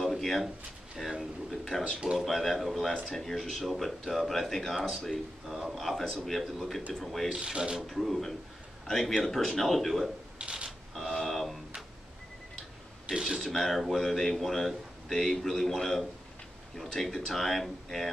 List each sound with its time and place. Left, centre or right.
0.0 s a sound: centre
1.5 s speech: centre
1.9 s mechanisms: centre
2.1 s speech: centre
5.5 s speech: centre
7.4 s mechanisms: centre
7.8 s speech: centre
10.4 s creak: centre
11.2 s a sound: centre
13.0 s a sound: centre
13.4 s speech: centre